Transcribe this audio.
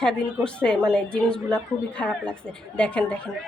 স্বাধীন করছে, মানে জিনিসগুলা খুবই খারাপ লাগছে। দেখেন দেখেন।